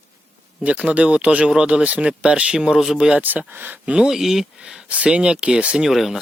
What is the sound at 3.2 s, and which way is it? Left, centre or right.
Speech, right.